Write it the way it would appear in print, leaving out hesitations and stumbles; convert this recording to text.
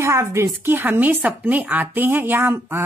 Have dreams, कि हमें सपने आते हैं या हम